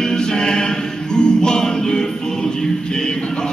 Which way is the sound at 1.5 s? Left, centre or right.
Centre.